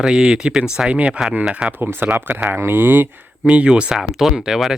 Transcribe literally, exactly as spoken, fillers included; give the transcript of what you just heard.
รีที่เป็นไซส์แม่พันธุ์นะครับ ผมสลับกระถางนี้มีอยู่ สาม ต้น แต่ว่าได้